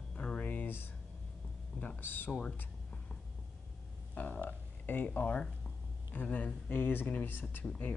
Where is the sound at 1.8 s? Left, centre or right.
Left.